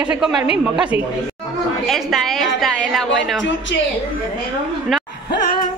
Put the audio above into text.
Se come el mismo casi. Esta es la bueno. No.